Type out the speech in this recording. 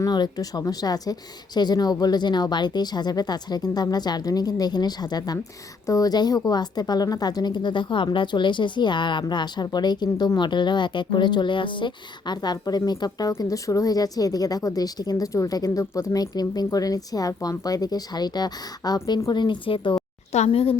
ওর একটু সমস্যা আছে, সেই জন্য ও বললো যে না, ও বাড়িতেই সাজাবে। তাছাড়া কিন্তু আমরা চারজনই কিন্তু এখানে সাজাতাম। তো যাই হোক, ও আসতে পারলো না, তার জন্য কিন্তু দেখো আমরা চলে এসেছি। আর আমরা আসার পরেই কিন্তু মডেলরাও এক এক করে চলে আসছে, আর তারপরে মেকআপটাও কিন্তু শুরু হয়ে যাচ্ছে। এদিকে দেখো দৃষ্টি কিন্তু চুলটা কিন্তু প্রথমে ক্রিম্পিং করে নিচ্ছে, আর পম্পা এদিকে শাড়িটা পেন করে নিচ্ছে। তো আমিও কিন্তু।